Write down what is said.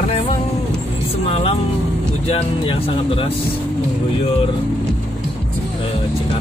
Karena emang semalam hujan yang sangat deras mengguyur Cikarang.